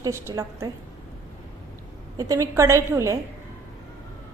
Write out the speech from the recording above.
Tasty लागतोय. इथे मी कढई ठेवली आहे.